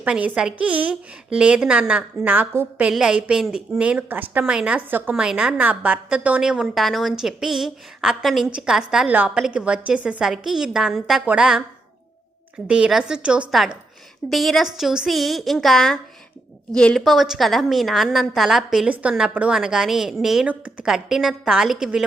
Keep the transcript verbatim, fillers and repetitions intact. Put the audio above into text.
అనేసరికి, లేదు నాన్న, నాకు పెళ్ళి అయిపోయింది, నేను కష్టమైన సుఖమైన నా భర్తతోనే ఉంటాను అని చెప్పి అక్కడి నుంచి కాస్త లోపలికి వచ్చేసేసరికి ఇదంతా కూడా ధీరస్ చూస్తాడు. ధీరస్ చూసి ఇంకా వెళ్ళిపోవచ్చు కదా మీ నాన్నంతలా పిలుస్తున్నప్పుడు అనగానే, నేను కట్టిన తాళికి విలువ.